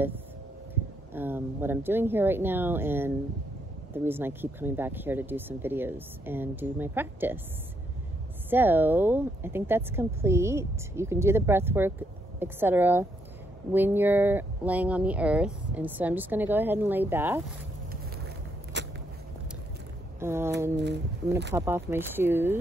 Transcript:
What I'm doing here right now and the reason I keep coming back here to do some videos and do my practice. So I think that's complete. You can do the breath work, etc., when you're laying on the earth. And so I'm just going to go ahead and lay back. I'm going to pop off my shoes.